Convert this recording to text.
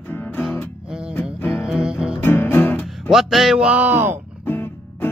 What they want.